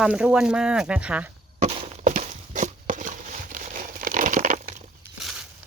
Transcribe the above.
ความร่วนมากนะคะ